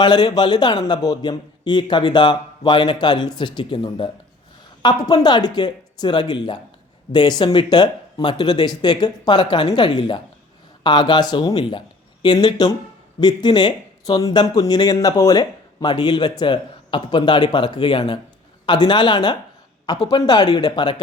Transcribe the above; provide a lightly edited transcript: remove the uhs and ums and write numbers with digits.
വളരെ വലുതാണെന്ന ബോധ്യം ഈ കവിത വായനക്കാരിൽ സൃഷ്ടിക്കുന്നുണ്ട്. അപ്പൂപ്പൻ താടിക്ക് ചിറകില്ല. ദേശം വിട്ട് മറ്റൊരു ദേശത്തേക്ക് പറക്കാനും കഴിയില്ല. ആകാശവുമില്ല. എന്നിട്ടും വിത്തിനെ സ്വന്തം കുഞ്ഞിനെ എന്ന പോലെ മടിയിൽ വെച്ച് അപ്പൂപ്പൻ താടി പറക്കുകയാണ്. അതിനാലാണ് അപ്പൂപ്പൻ താടിയുടെ പറക്കൽ.